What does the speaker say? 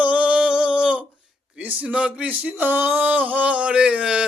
Krishna Krishna Hare.